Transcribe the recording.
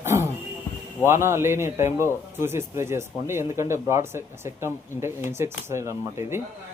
వాన లేని టైంలో చూసి స్ప్రే చేసుకోండి. ఎందుకంటే బ్రాడ్ సెక్టమ్ ఇన్సెక్టిసైడ్ అనమాట ఇది.